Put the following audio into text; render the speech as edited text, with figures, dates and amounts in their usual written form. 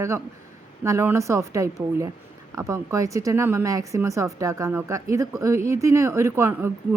വേഗം നല്ലോണം സോഫ്റ്റായി പോവില്ലേ. അപ്പം കുഴച്ചിട്ട് തന്നെ നമ്മൾ മാക്സിമം സോഫ്റ്റ് ആക്കാൻ നോക്കുക. ഇതിന് ഒരു.